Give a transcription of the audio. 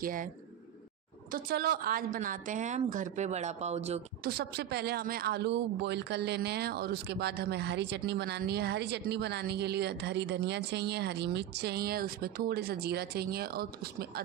किया है। तो चलो आज बनाते हैं हम घर पे वड़ा पाव। जो तो सबसे पहले हमें आलू बॉईल कर लेने हैं और उसके बाद हमें हरी चटनी बनानी है। हरी चटनी बनाने के लिए हरी धनिया चाहिए, हरी मिर्च चाहिए, उसमें थोड़े सा जीरा चाहिए और उसमें।